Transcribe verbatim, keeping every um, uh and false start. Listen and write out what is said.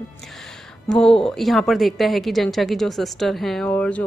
वो यहाँ पर देखता है कि जंगचा की जो सिस्टर हैं और जो।